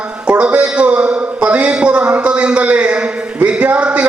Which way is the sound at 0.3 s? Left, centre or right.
Right.